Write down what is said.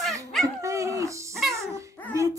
Hey,